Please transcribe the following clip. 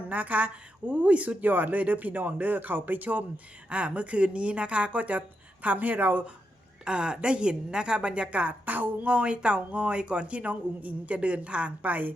นะคะอุ้ยสุดยอดเลยเด้อพี่น้องเด้อเขาไปชม เมื่อคืนนี้นะคะก็จะทำให้เรา ได้เห็นนะคะบรรยากาศเต่างอยเต่างอยก่อนที่น้องอุ๋งอิงจะเดินทางไป